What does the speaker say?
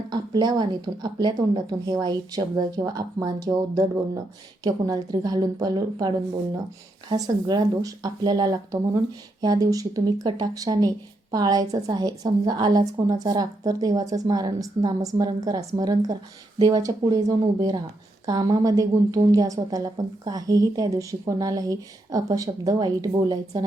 आपल्या वाणीतून, आपल्या तोंडातून हे वाईट शब्द किंवा अपमान किंवा उद्धट बोलणं किंवा कुणाला तरी घालून पाडून बोलणं हा सगळा दोष आपल्याला लागतो. म्हणून या दिवशी तुम्ही कटाक्षाने पाळायचंच आहे. समजा आलाच कोणाचा राग तर देवाचंच नामस्मरण करा, स्मरण करा, देवाच्या पुढे जाऊन उभे राहा, कामामध्ये गुंतवून घ्या स्वतःला, पण काहीही त्या दिवशी कोणालाही अपशब्द वाईट बोलायचं नाही.